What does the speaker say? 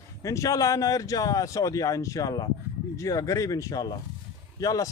ان شاء الله أنا ارجع السعودية ان شاء الله قريب ان شاء الله. يلا.